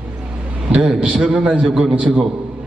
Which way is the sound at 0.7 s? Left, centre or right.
Right.